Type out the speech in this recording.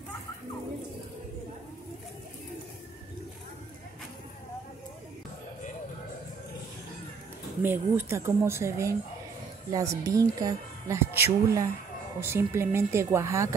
Me gusta cómo se ven las vincas, las chulas o simplemente Oaxaca.